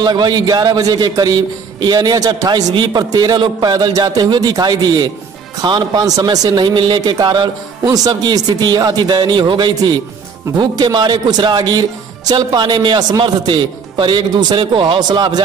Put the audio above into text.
लगभग 11 बजे के करीब NH 28B पर 13 लोग पैदल जाते हुए दिखाई दिए। खान पान समय से नहीं मिलने के कारण उन सब की स्थिति अति दयनीय हो गई थी। भूख के मारे कुछ राहगीर चल पाने में असमर्थ थे, पर एक दूसरे को हौसला अफजाई।